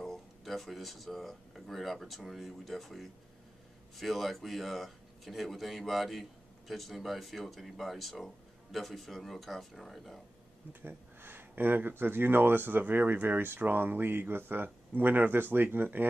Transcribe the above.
So definitely this is a great opportunity. We definitely feel like we can hit with anybody, pitch with anybody, field with anybody. So definitely feeling real confident right now. Okay. And as you know, this is a very, very strong league with the winner of this league.